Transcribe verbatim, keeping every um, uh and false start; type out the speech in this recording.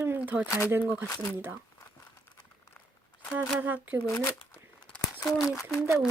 좀 더 잘 된 것 같습니다. 사사사 큐브는 소음이 큰데.